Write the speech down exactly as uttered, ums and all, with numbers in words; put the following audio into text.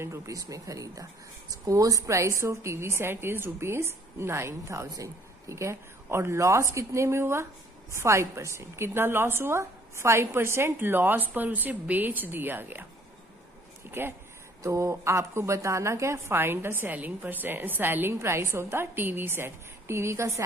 Rupees में खरीदा। Cost price of T V set is rupees nine thousand, ठीक है। और लॉस कितने में हुआ? Five percent. कितना लॉस हुआ? Five percent loss पर उसे बेच दिया गया, ठीक है। तो आपको बताना क्या है, find the selling percent selling price of the T V set. T V का।